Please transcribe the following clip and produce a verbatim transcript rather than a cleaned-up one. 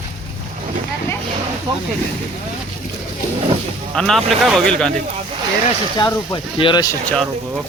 अण्णा, आपले काय भाव गेले कांदे? तेराशे चार रुपये. तेराशे चार रुपये.